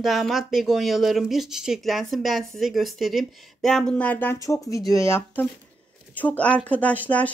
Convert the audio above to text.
Damat begonyalarım bir çiçeklensin, ben size göstereyim. Ben bunlardan çok video yaptım. Çok arkadaşlar.